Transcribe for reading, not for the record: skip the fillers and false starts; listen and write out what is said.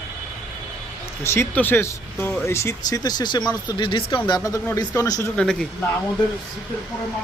শীত তো শেষ, তো এই শীতের শেষে মানুষ তো ডিসকাউন্ট দেয়, আপনাদের কোনো ডিসকাউন্টের সুযোগ নেই নাকি? না, আমাদের শীতের পরে।